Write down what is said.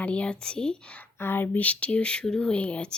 দাঁড়িয়ে আছি আর বৃষ্টিও শুরু হয়ে গেছে।